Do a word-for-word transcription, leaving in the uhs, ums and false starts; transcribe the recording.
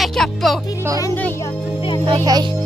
Capo. Ti riprendo io, ti riprendo Ok. io.